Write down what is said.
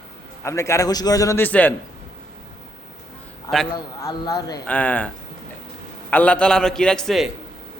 আপনি কারে খুশি করার জন্য দিচ্ছেন? আল্লাহ রে। হ্যাঁ, আল্লাহ তাআলা আপনার কি রাখছে?